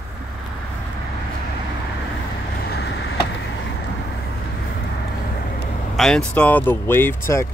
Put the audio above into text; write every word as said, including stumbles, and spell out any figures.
I installed the Wavetec